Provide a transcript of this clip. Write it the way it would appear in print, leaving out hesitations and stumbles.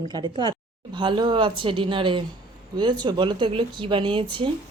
তো ভালো আছে ডিনারে, বুঝেছো? বলো তো এগুলো কি বানিয়েছি?